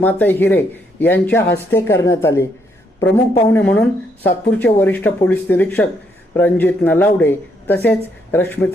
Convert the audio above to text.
सीमाताई हिरे यांच्या हस्ते करण्यात आले. प्रमुख पाहुणे म्हणून सातपूरचे वरिष्ठ पोलीस निरीक्षक रणजित नलावडे तसेच रश्मिता.